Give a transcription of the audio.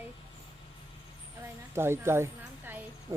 อะไรนะ ใจ ใจ น้ำใจ